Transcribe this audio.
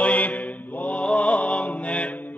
Doamne.